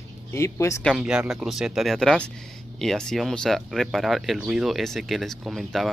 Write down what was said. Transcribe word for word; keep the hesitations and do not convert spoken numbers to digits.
Y pues cambiar la cruceta de atrás, y así vamos a reparar el ruido ese que les comentaba.